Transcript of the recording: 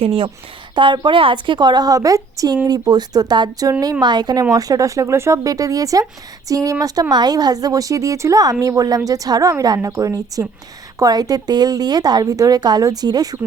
নিও। তারপরে আজকে করা হবে চিংড়ি পোস্ত, তার জন্যই মা এখানে মশলা টশলাগুলো সব বেটে দিয়েছে। চিংড়ি মাছটা মাই ভাজতে বসিয়ে দিয়েছিল, আমি বললাম যে ছাড়ো আমি রান্না করে নিচ্ছি। কড়াইতে তেল দিয়ে তার ভিতরে কালো জিরে, শুকনো।